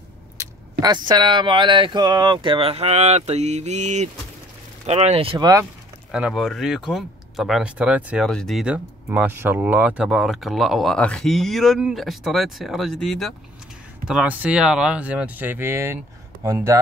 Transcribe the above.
السلام عليكم، كيف الحال؟ طيبين؟ طبعا يا شباب أنا بوريكم، طبعا اشتريت سيارة جديدة، ما شاء الله تبارك الله، أو أخيرا اشتريت سيارة جديدة. طبعا السيارة زي ما أنتم شايفين هونداي.